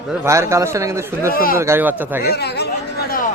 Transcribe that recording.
ভাইয়ের কালেকশনে কিন্তু সুন্দর সুন্দর গাড়ি বাচ্চা থাকে।